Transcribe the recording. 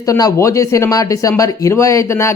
OG cinema December 25న.